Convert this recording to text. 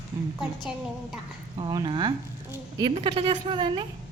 కొంచెం తింటా. అవునా? ఎందుకు అట్లా చేస్తున్నావు దాన్ని?